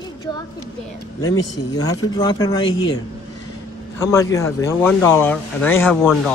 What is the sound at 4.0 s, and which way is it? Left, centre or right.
Speech, centre.